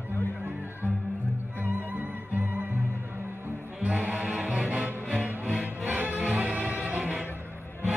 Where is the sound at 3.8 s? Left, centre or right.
Right.